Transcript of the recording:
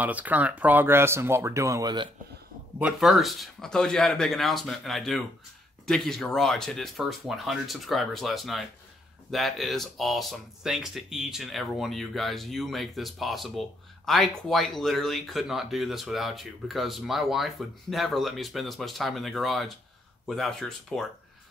Its current progress and what we're doing with it. But first, I told you I had a big announcement, and I do. Dickey's Garage hit its first 100 subscribers last night. That is awesome. Thanks to each and every one of you guys. You make this possible. I quite literally could not do this without you because my wife would never let me spend this much time in the garage without your support.